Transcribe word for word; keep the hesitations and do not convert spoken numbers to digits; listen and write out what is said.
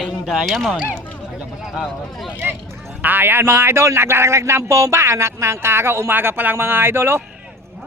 Diamond. Ayan mga idol, naglalaglag ng bomba. Anak ng kagaw, umaga pa lang mga idol oh.